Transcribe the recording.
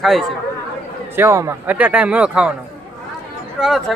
ખાય છે સેવામાં. અત્યારે ટાઈમ મળ્યો ખાવાનો.